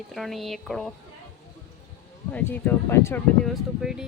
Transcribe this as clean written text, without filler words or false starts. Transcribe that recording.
ત્રણેય એકડો. હજી તો પાછળ બધી વસ્તુ પડી.